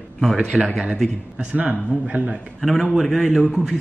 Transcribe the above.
موعد حلاقة على دقن، أسنان مو بحلاق. أنا من أول قايل لو يكون في.